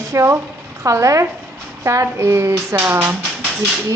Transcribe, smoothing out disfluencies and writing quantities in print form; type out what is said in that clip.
Color that is